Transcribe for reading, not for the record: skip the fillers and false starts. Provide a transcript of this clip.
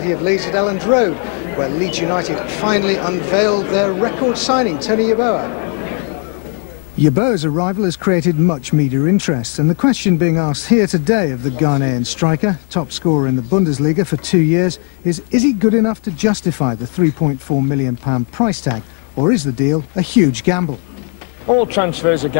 Of Leeds at Elland Road, where Leeds United finally unveiled their record signing, Tony Yeboah. Yeboah's arrival has created much media interest, and the question being asked here today of the Ghanaian striker, top scorer in the Bundesliga for 2 years, is he good enough to justify the £3.4 million price tag, or is the deal a huge gamble? All transfers are